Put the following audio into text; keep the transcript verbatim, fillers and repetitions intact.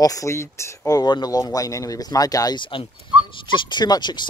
Off lead, oh, we're on the long line anyway with my guys, and it's just too much excitement.